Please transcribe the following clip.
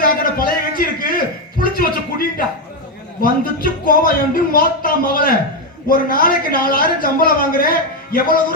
பழைய கஞ்சி இருக்கு, புளிச்சு வச்ச குடிண்டா. வந்துச்சு கோவம். என்று மாத்தா மகளே, ஒரு நாளைக்கு 4000 சம்பளம் வாங்குறேன், எவ்வளவு தூரம்.